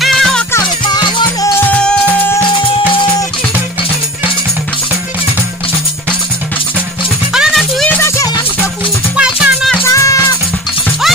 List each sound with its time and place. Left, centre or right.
0.0 s music: centre
0.8 s music: left
1.6 s music: centre
7.3 s music: centre
9.1 s music: centre
9.8 s music: left